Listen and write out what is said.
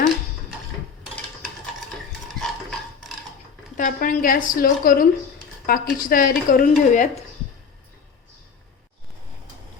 आता आपण gas slow करून बाकीची तयारी करून घेऊयात.